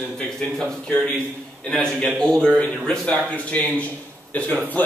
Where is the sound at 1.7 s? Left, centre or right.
Centre.